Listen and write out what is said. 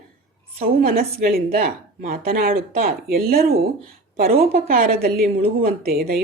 ಸೌಮನಸ್ಗಳಿಂದ ಮಾತನಾಡುತ್ತಾ ಎಲ್ಲರೂ ಪರೋಪಕಾರದಲ್ಲಿ ಮುಳುಗುವಂತೆ.